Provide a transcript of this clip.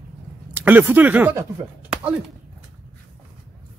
Allez, foutez le camp. C'est toi qui as tout fait. Allez.